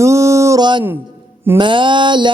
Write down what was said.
Nuran, malen.